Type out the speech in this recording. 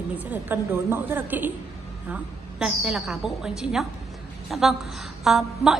Mình sẽ phải cân đối mẫu rất là kỹ. Đó, đây là cả bộ anh chị nhé. Dạ vâng. Mọi.